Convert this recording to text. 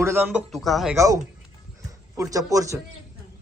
पुढे जाऊन बघतो का आहे गाव पुढच्या पोर्च.